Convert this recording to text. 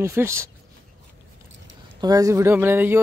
Benefits. तो guys video बने रहिए।